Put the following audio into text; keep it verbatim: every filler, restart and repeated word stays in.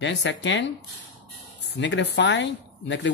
Then second, negative five, negative.